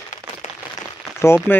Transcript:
Top में।